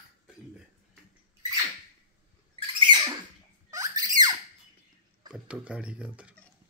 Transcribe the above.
ଥିଲେ। ପେଟ କାଢ଼ିକି ଆଉଥରେ।